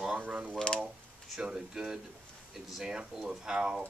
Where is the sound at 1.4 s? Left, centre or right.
Centre.